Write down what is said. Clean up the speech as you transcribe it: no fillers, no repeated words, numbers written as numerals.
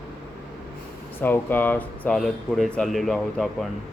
सावकाश चालत पुढे चाललेलो आहोत आपण.